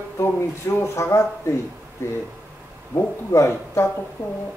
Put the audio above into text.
っと道を下がっていって、僕が行ったとこ。